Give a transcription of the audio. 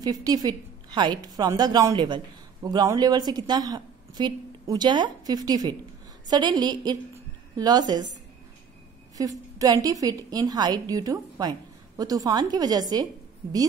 50 feet height from the ground level. वो ground level से कितना फीट ऊंचा है? 50 feet. Suddenly it loses 20 feet in height due to wind. वो तूफान की वजह से 20